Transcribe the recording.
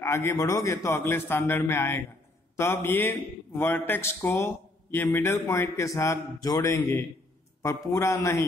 आगे बढ़ोगे तो अगले स्टैंडर्ड में आएगा। तो अब ये वर्टेक्स को ये मिडल पॉइंट के साथ जोड़ेंगे, पर पूरा नहीं।